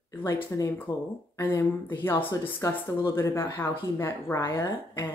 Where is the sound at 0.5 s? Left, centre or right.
Left.